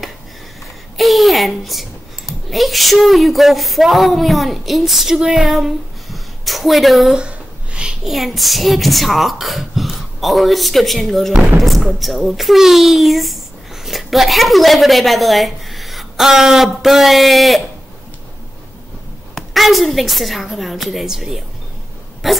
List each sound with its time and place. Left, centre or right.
0.9 s a woman's voice: centre
7.2 s a sound: centre
8.0 s speech: centre
19.3 s speech: centre